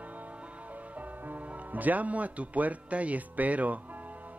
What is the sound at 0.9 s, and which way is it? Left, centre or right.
Speech, right.